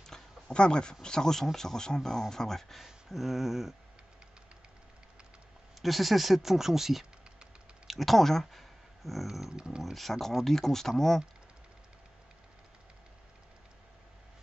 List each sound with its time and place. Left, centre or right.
0.5 s speech: centre
2.8 s a sound: centre
5.8 s speech: centre
9.6 s speech: centre
9.8 s speech: centre